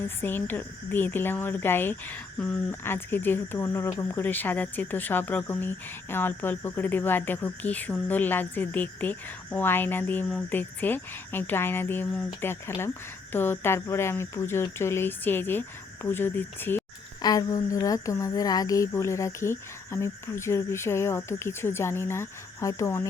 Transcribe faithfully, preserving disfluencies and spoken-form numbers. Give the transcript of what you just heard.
Saint দিয়ে দিলাম ওর গায়ে। আজকে যেহেতু অন্যরকম করে সাজাচ্ছি, তো সব রকমই অল্প অল্প করে দেবো। আর দেখো কি সুন্দর লাগছে দেখতে, ও আয়না দিয়ে মুখ দেখছে, একটু আয়না দিয়ে মুখ দেখালাম। তো তারপরে আমি পুজোর চলে এসেছি, এই যে পুজো দিচ্ছি। আর বন্ধুরা, তোমাদের আগেই বলে রাখি, আমি পুজোর বিষয়ে অত কিছু জানি না, হয়তো অনেক।